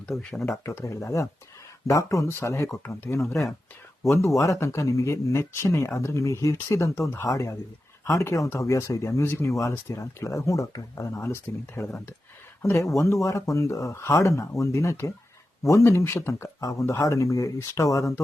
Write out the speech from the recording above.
ವಿಷಯನ ಡಾಕ್ಟರ್ ಹತ್ರ ಹೇಳಿದಾಗ ಡಾಕ್ಟರ್ ಒಂದು ಸಲಹೆ ಕೊಟ್ಟರಂತೆ. ಏನು ಅಂದರೆ, ಒಂದು ವಾರ ತನಕ ನಿಮಗೆ ನೆಚ್ಚಿನ, ಅಂದರೆ ನಿಮಗೆ ಹಿಡಿಸಿದಂಥ ಒಂದು ಹಾಡು ಯಾವುದಿದೆ, ಹಾಡು ಕೇಳುವಂಥ ಹವ್ಯಾಸ ಇದೆಯಾ, ಮ್ಯೂಸಿಕ್ ನೀವು ಆಲಿಸ್ತೀರಾ ಅಂತ ಕೇಳಿದಾಗ, ಹ್ಞೂ ಡಾಕ್ಟ್ರೆ ಅದನ್ನು ಆಲಿಸ್ತೀನಿ ಅಂತ ಹೇಳಿದ್ರಂತೆ. ಅಂದರೆ ಒಂದು ವಾರಕ್ಕೆ ಒಂದು ಹಾಡನ್ನು ಒಂದು ದಿನಕ್ಕೆ ಒಂದು ನಿಮಿಷ ತನಕ ಆ ಒಂದು ಹಾಡು ನಿಮಗೆ ಇಷ್ಟವಾದಂಥ.